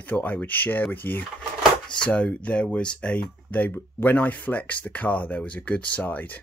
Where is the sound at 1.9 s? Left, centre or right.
Centre.